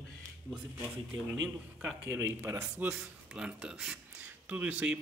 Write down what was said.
E você possa ter um lindo caqueiro aí para as suas plantas. Tudo isso aí.